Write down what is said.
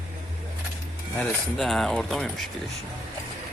Neresinde? Ha, orada mıymış girişi?